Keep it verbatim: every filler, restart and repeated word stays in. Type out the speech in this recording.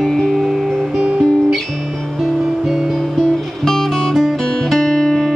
(no speech)